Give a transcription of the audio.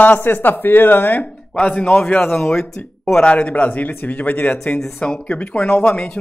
Sexta-feira, né? Quase 9 horas da noite, horário de Brasília. Esse vídeo vai direto sem edição, porque o Bitcoin novamente